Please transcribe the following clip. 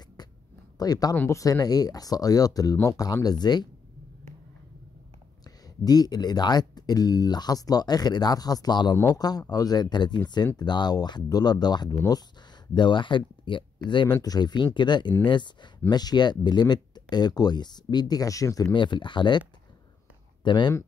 طيب تعالوا نبص هنا إيه إحصائيات الموقع عامله إزاي. دي الايداعات اللي حاصله، آخر ايداعات حاصله على الموقع اهو، زي 30 سنت، ده 1 دولار، ده 1.5، ده 1. زي ما أنتم شايفين كده الناس ماشية ب limit كويس، بيديك 20% في الاحالات، تمام.